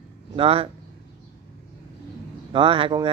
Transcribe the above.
Đó. Đó, hai con.